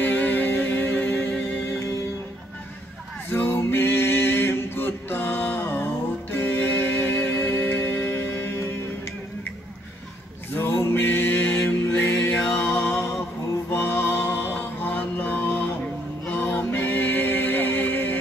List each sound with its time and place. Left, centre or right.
0.0 s music: left
3.3 s a sound: left
6.3 s music: left
10.5 s music: left
13.7 s music: left